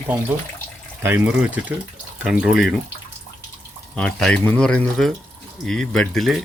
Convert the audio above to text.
Pump timer വെച്ചിട്ട് control ചെയ്യണം. ആ ടൈം എന്ന് പറയുന്നത് ഈ ബെഡിൽ.